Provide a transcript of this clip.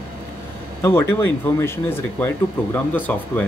Now whatever information is required to program the software